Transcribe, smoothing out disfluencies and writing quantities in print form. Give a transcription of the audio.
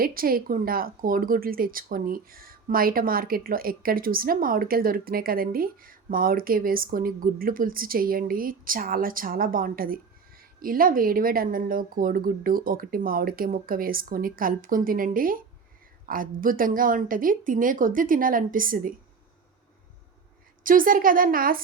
Late చేయకుండా కోడిగుడ్లు తెచ్చుకొని బయట మార్కెట్లో ఎక్కడ చూసినా మామిడికాయలు దొరుకుతున్నాయి కదండి. మామిడికాయ వేసుకొని గుడ్లు పులుసు చేయండి, చాలా చాలా బాగుంటుంది. ఇలా వేడివేడి అన్నంలో కోడిగుడ్డు ఒకటి మామిడికాయ ముక్క వేసుకొని కలుపుకొని తినండి, అద్భుతంగా ఉంటుంది. తినే కొద్దీ తినాలనిపిస్తుంది. చూసారు కదా నా.